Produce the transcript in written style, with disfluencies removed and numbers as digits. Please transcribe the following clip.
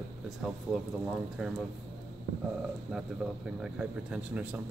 Is helpful over the long term of not developing like hypertension or something.